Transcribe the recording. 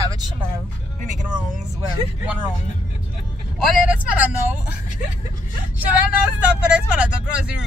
With Chanel, we making wrongs. Well, one wrong. Oh yeah, this fella now. Chanel now stop for this fella to cross the road.